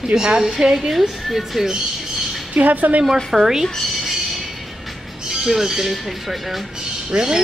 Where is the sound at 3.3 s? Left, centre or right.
Centre.